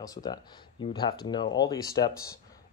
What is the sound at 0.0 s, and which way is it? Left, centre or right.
Speech, centre.